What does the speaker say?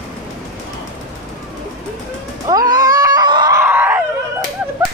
Oh!